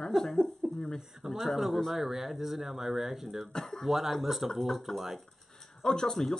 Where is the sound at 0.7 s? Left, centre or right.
Centre.